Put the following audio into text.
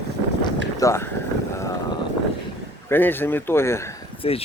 Да. В конечном итоге цей.